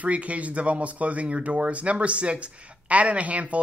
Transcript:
Three occasions of almost closing your doors. Number 6, add in a handful.